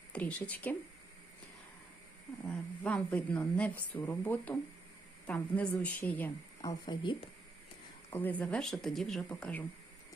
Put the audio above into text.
Трішечки. Вам видно не всю роботу. Там внизу ще є алфавіт. Коли завершу, тоді вже покажу.